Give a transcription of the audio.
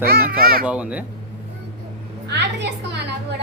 సరేనా, చాలా బాగుంది. ఆర్డర్ చేసుకోమన్నా కూడా.